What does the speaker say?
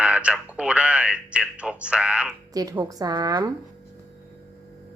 จับคู่ได้763 763